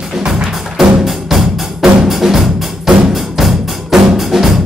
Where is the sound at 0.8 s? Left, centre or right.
Centre.